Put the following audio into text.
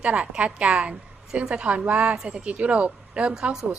ตลาดคาดการณ์ ซึ่งสะท้อนว่าเศรษฐกิจยุโรปเริ่มเข้าสู่